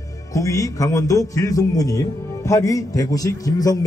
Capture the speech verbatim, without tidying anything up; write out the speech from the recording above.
구 위 강원도 길송무님, 팔 위 대구시 김성래.